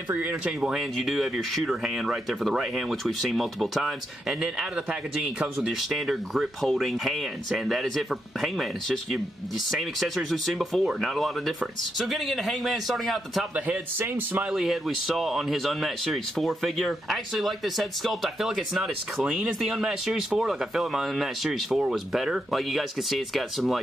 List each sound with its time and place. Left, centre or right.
0.1 s speech: right
0.5 s speech: centre
13.7 s speech: right
14.5 s speech: centre